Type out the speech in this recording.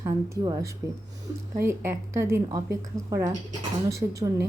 শান্তিও আসবে। তাই একটা দিন অপেক্ষা করা মানুষের জন্যে।